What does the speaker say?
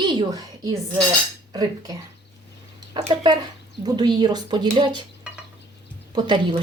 Із рибки. А тепер буду її розподіляти по тарілочках.